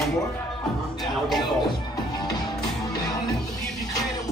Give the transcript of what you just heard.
One more. Now we're going forward.